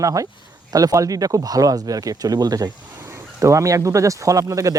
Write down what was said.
না হয়, তাহলে কোয়ালিটিটা খুব ভালো আসবে আর কি, অ্যাকচুয়ালি বলতে চাই। তো আমি এক দুটো জাস্ট ফল আপনাদেরকে।